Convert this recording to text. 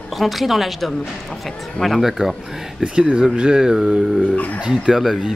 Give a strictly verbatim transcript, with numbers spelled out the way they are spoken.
Rentrer dans l'âge d'homme, en fait. Voilà. D'accord. Est-ce qu'il y a des objets euh, utilitaires de la vie?